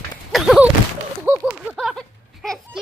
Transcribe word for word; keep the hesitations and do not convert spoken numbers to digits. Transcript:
Oh, God.